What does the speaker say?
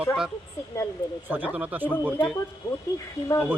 Traffic signal মেনে চলা সচেতনতা সম্পর্কে এবং নিরাপদ গতি সীমা।